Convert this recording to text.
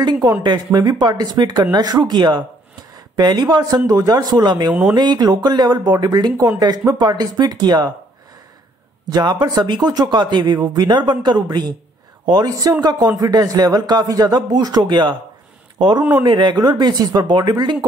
Building contest में भी participate करना शुरू किया। पहली बार सन 2016 में उन्होंने एक local level body building contest में पार्टिसिपेट किया, जहां पर सभी को चौंकाते हुए वो विनर बनकर उभरी और इससे उनका कॉन्फिडेंस लेवल काफी ज्यादा बूस्ट हो गया और उन्होंने रेगुलर बेसिस पर बॉडी बिल्डिंग।